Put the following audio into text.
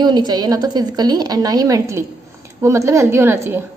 होनी चाहिए, ना तो फिजिकली एंड ना ही मेंटली, वो मतलब हेल्दी होना चाहिए।